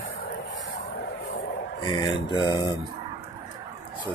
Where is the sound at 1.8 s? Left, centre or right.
Centre.